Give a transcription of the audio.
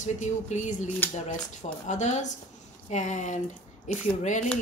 With you, please leave the rest for others. And if you really